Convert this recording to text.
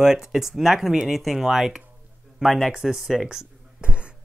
But it's not going to be anything like my Nexus 6.